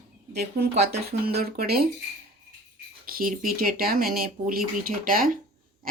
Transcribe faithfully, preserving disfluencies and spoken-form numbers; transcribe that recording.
দেখুন কত সুন্দর করে ক্ষীর পিঠেটা, মানে পুলি পিঠেটা।